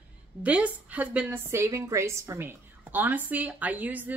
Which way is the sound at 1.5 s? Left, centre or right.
Right.